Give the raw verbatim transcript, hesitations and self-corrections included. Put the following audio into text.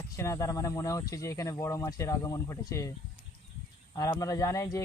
না, তার মানে মনে হচ্ছে যে এখানে বড় মাছের আগমন ঘটেছে। আর আপনারা জানেন যে।